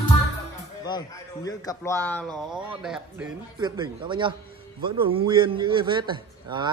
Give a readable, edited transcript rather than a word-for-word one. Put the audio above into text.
Vâng, những cặp loa nó đẹp đến tuyệt đỉnh các bác nhá. Vẫn còn nguyên những cái vết này. Đấy.